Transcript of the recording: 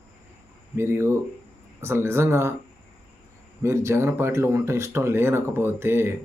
మీరు అసలు నిజంగా మీరు జగన్ పార్టీలో ఉండటం ఇష్టం లేనకపోతే.